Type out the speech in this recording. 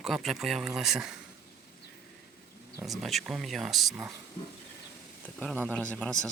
Капля появилася. З бачком ясно. Тепер треба розібратися.